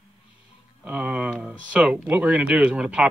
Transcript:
So what we're going to do is we're going to pop